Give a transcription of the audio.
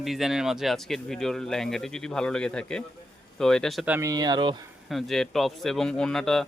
ডিজাইনের মাঝে আজকের ভিডিওর লেহেঙ্গাটি যদি ভালো লেগে থাকে, তো এটার সাথে আমি আরও যে টপস এবং ওড়নাটা।